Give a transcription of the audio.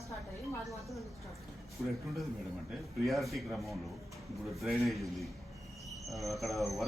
Start అయ్యి మాది మాత్రం ఎందుకు స్టార్ట్? ఇప్పుడు ఎట్లుంటుంది మేడం అంటే, ప్రియారిటీ క్రమంలో ఇప్పుడు డ్రైనేజ్ ఉంది, అక్కడ.